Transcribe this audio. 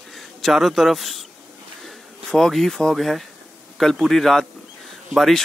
चारों तरफ फॉग ही फॉग है। कल पूरी रात बारिश।